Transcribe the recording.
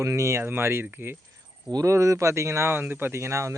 பொன்னி அது மாதிரி இருக்குது. ஒரு ஒரு இது பார்த்திங்கன்னா வந்து.